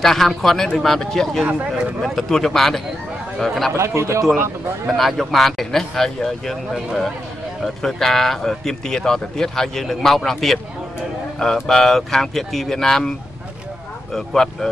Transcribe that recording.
ការហាមឃាត់នេះដូចបានបញ្ជាក់យើងមិនទទួលយកបានទេគណៈប្រតិភូទទួលមិនអាចយកបានទេណាហើយយើងនឹងធ្វើការទាមទារតទៅទៀតហើយយើងនឹងមកម្ដងទៀតបើខាងភាគីវៀតណាមគាត់។